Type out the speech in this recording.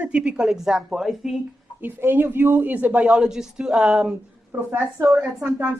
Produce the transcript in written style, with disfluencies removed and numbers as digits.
A typical example. I think if any of you is a biologist professor at some time.